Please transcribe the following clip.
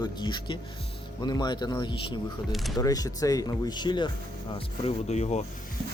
Діжки. Вони мають аналогічні виходи. До речі, цей новий чилер, з приводу його.